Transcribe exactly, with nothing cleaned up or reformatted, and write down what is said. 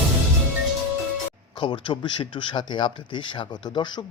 খবর চব্বিশ ইন্টুর সাথে আপনাদের স্বাগত। দর্শক।